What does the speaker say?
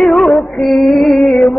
يقيم.